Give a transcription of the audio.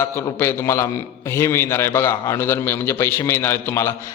लाख रुपये तुम्हाला हे मिळणार आहे. बघा, अनुदान म्हणजे पैसे मिळणार आहेत तुम्हाला.